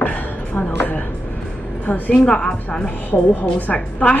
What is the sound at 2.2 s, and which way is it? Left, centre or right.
Speech, centre.